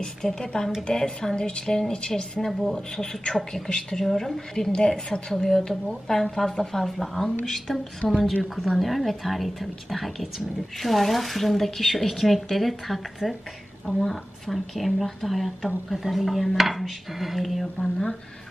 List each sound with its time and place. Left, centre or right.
0.0 s a woman's voice: centre
8.0 s a woman's voice: centre
8.4 s a woman's voice: centre
17.7 s a woman's voice: centre